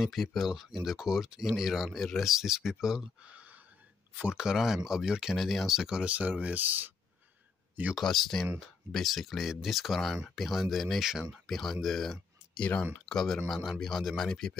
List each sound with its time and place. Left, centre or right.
0.0 s speech: centre
2.2 s speech: centre
3.3 s a sound: right
4.3 s speech: centre
5.4 s speech: centre
6.1 s speech: right
8.0 s speech: centre
10.1 s speech: centre
11.5 s speech: centre
12.5 s speech: left
13.0 s speech: centre